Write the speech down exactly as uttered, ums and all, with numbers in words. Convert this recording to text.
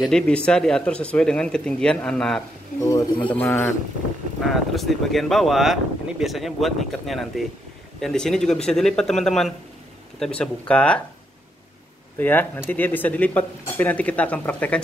Jadi bisa diatur sesuai dengan ketinggian anak. Tuh teman-teman. Nah, terus di bagian bawah ini biasanya buat ngikatnya nanti. Dan di sini juga bisa dilipat teman-teman. Kita bisa buka. Tuh ya, nanti dia bisa dilipat. Tapi nanti kita akan praktekkan.